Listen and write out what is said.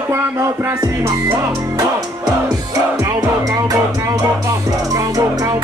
Com a mão pra cima, ó, ó. Calma, calma, calma, ó. Calma, calma.